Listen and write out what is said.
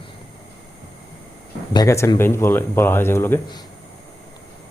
Vacation bench বলা হয় যেগুলোকে।